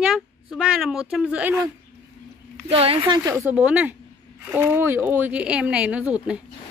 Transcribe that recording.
Nhá. Số 3 là 150 luôn. Rồi em sang chậu số 4 này. Ôi ôi cái em này nó rụt này.